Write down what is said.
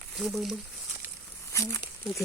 เบิ่งเบิ่งเบิ่ง